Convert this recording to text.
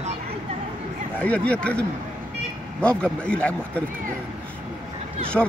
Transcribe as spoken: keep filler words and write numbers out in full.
هي ديت لازم نقف جنب اي لعيب محترف كمان، مش مش شرط.